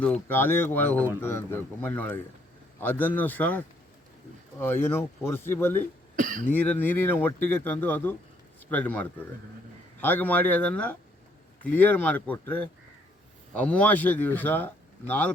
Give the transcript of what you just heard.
ಕಾಲಿಗೆ ಒಳಗೆ ಹೋಗ್ತದೆ ಅಂತ ತಿಳ್ಕೊ, ಮಣ್ಣೊಳಗೆ. ಅದನ್ನು ಸಹ ಏನು ಫೋರ್ಸಿಬಲಿ ನೀರಿನ ಒಟ್ಟಿಗೆ ತಂದು ಅದು ಸ್ಪ್ರೆಡ್ ಮಾಡ್ತದೆ. ಹಾಗೆ ಮಾಡಿ ಅದನ್ನು ಕ್ಲಿಯರ್ ಮಾಡಿಕೊಟ್ರೆ ಅಮಾವಾಸ್ಯೆ ದಿವಸ 4.